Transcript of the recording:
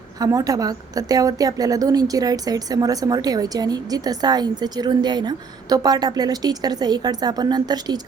हा मोठा भाग, तर त्यावरती आपल्याला 2 इंची राईट साईड समोरासमोर ठेवायची आणि जिथं 6 इंचाची रुंदी आहे ना तो पार्ट आपल्याला स्टिच करायचा आहे. इकडचा आपण नंतर स्टिच.